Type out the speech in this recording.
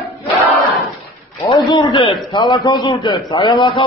ოზურგეთს, ქალაქ ოზურგეთს, აი ამ ახალ.